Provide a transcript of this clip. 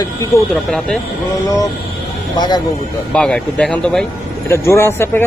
কি কবুতর আপনার হাতে? এগুলো হলো বাঘা কবুতর। বাঘা, একটু দেখান তো ভাই। এটা জোড়া আছে আপনার?